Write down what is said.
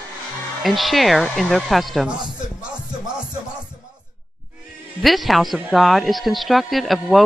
and share in their customs. This house of God is constructed of